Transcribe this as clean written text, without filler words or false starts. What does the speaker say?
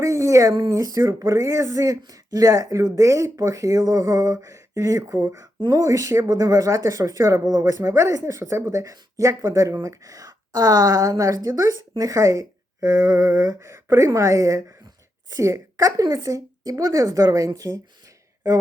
Приємні сюрпризи для людей похилого віку. Ну і ще будемо вважати, що вчора було 8 березня, що це буде як подарунок. А наш дідусь нехай приймає ці капельниці і буде здоровенький.